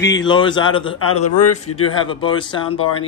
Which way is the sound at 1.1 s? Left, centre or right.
Left.